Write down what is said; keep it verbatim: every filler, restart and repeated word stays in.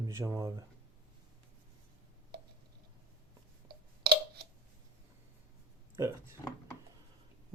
Diyeceğim abi. Evet.